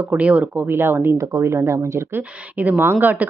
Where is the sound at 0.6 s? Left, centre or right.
Right.